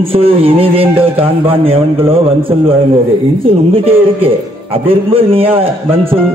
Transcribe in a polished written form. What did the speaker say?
சொல் இனிதேன்றல் காண்பான் எவன்களோ வன்சொல் வழங்குவது. இன்சொல் உங்ககிட்டே இருக்கு. அப்படி இருக்கும்போது நீ ஏன் வன்சொல்?